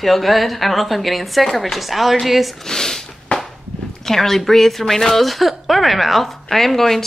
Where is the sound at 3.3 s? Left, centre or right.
Left.